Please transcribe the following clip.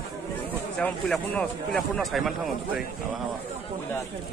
Jemon puila phano saiman thango bwtwi hawa hawa.